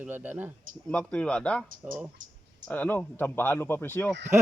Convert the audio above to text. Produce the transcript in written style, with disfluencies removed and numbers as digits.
Tonelada na. Magtonelada? Oo. Ano, tsambahan mo pa presyo.